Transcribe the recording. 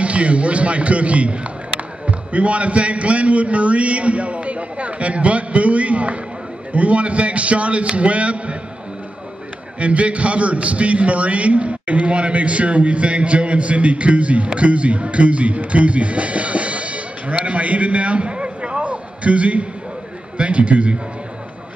Thank you. Where's my cookie? We want to thank Glenwood Marine and Butt Buoy. We want to thank Charlotte's Web and Vic Hubbard, Speed Marine. We want to make sure we thank Joe and Cindy Kuzi, Kuzi, Kuzi, Kuzi. All right, am I even now? Kuzi? Thank you, Kuzi.